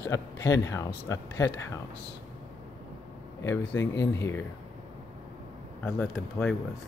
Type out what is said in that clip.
A penthouse, a pet house. Everything in here, I let them play with.